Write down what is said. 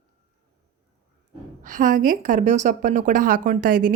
ಹಾಗೆ ಕರಿಬೇವು ಸೊಪ್ಪನ್ನು ಕೂಡ ಹಾಕ್ಕೊಳ್ತಾ ಇದ್ದೀನಿ.